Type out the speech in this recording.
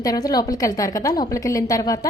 తర్వాత లోపలికి వెళ్తారు కదా, లోపలికి వెళ్ళిన తర్వాత.